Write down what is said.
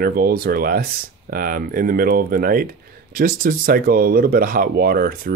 Intervals or less in the middle of the night, just to cycle a little bit of hot water through.